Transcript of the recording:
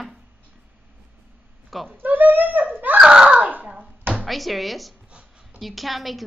Go. No, no, no, no, no! I fell. Are you serious? You can't make